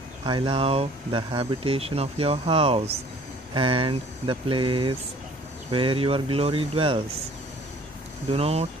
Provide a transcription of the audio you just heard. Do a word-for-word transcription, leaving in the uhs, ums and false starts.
I love the habitation of your house and the place where your glory dwells. Do not